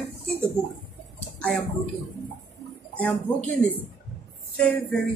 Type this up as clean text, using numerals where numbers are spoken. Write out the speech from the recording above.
In the book, I Am Broken. I Am Broken is very, very.